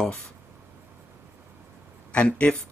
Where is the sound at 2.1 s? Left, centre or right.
Centre.